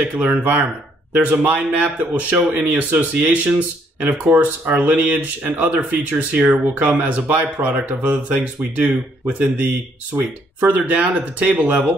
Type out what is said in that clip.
Particular environment. There's a mind map that will show any associations, and of course, our lineage and other features here will come as a byproduct of other things we do within the suite. Further down at the table level,